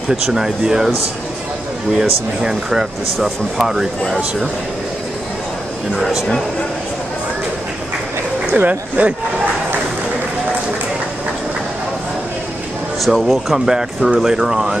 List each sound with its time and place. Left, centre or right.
0.1 s speech: centre
2.4 s speech: centre
5.9 s speech: centre
8.5 s speech: right
13.0 s speech: centre
13.7 s speech: centre